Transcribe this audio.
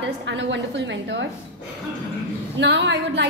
And a wonderful mentor. Now I would like